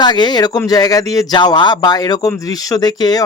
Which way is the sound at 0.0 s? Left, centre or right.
Centre.